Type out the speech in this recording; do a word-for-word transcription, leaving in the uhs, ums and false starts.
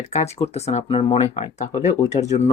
কাজ করতেছে না আপনার মনে হয়, তাহলে ওইটার জন্য।